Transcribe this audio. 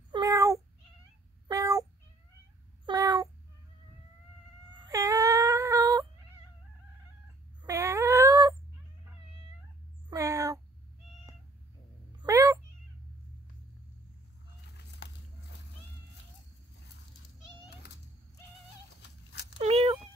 Meow. Meow. Meow. Meow. Meow. Meow. Meow. Meow.